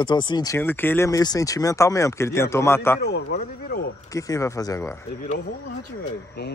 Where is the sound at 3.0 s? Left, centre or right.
Left.